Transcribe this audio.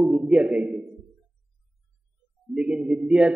विद्या कहते हैं। लेकिन विद्या।